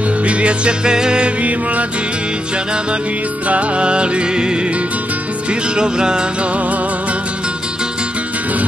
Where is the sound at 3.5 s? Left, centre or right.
Right.